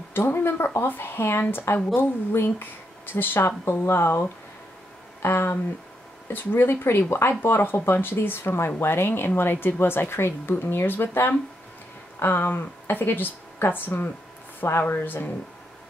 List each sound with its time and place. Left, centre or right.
0.1 s speech: left